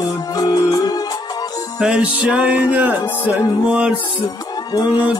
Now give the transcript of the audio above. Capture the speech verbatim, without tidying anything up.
Her şeyde sen varsın, unut.